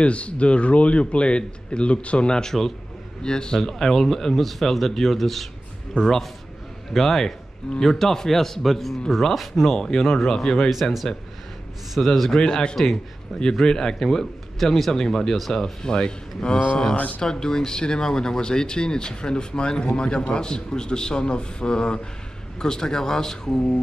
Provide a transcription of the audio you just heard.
Is the role you played, it looked so natural. Yes. And I almost felt that you're this rough guy. You're tough, yes, but rough? No, you're not rough. You're very sensitive. So there's great acting. So. You're great acting. Tell me something about yourself. Like, I started doing cinema when I was 18. It's a friend of mine, Romain Gavras, who's the son of Costa Gavras, who